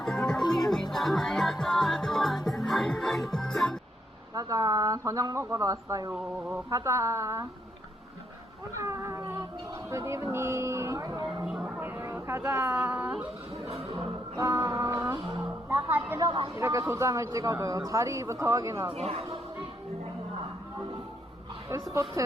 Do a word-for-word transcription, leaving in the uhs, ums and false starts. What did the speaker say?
짜잔, 저녁 먹으러 왔어요. 가자. Good evening. 가자. 짠. 나 가지러 간다. 이렇게 도장을 찍어줘요. 자리부터 확인하고. 패스포트.